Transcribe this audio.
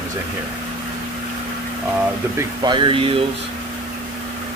In here. The big fire eels.